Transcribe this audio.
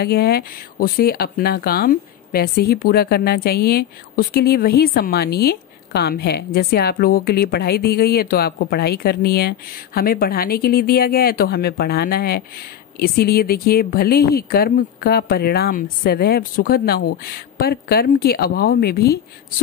गया है उसे अपना काम वैसे ही पूरा करना चाहिए, उसके लिए वही सम्मानीय काम है। जैसे आप लोगों के लिए पढ़ाई दी गई है तो आपको पढ़ाई करनी है, हमें पढ़ाने के लिए दिया गया है तो हमें पढ़ाना है। इसीलिए देखिए, भले ही कर्म का परिणाम सदैव सुखद ना हो, पर कर्म के अभाव में भी।